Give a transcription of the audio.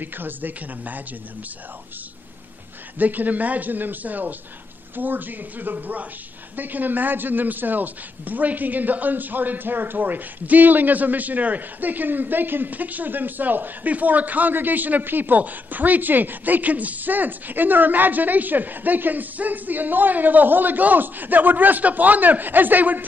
Because they can imagine themselves. They can imagine themselves forging through the brush. They can imagine themselves breaking into uncharted territory, dealing as a missionary. They can picture themselves before a congregation of people preaching. They can sense in their imagination, they can sense the anointing of the Holy Ghost that would rest upon them as they would